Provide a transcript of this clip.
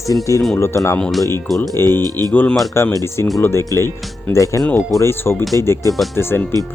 মেডিসিনটির মূলত নাম হলো ইগল। এই ইগল মার্কা মেডিসিনগুলো দেখলেই দেখেন উপরেই ছবিতেই দেখতে পারতেছেন।